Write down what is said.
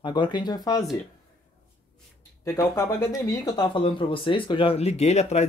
Agora o que a gente vai fazer? Pegar o cabo HDMI que eu tava falando pra vocês, que eu já liguei ele atrás.